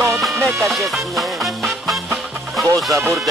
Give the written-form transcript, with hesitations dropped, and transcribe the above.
Neka się sny. Poza.